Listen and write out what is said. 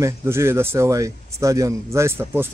Doživjeti da se ovaj stadion zaista postane.